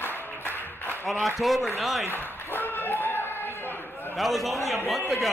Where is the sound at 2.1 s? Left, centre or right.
Left.